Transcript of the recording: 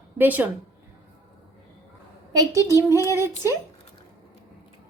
বেসন। একটি ডিম ভেঙে দিচ্ছি।